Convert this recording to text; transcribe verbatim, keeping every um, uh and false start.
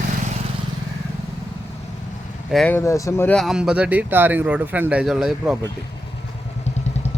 ഏകദേശം ഒരു അമ്പതടി tarring road frontage ഉള്ള ഈ പ്രോപ്പർട്ടി.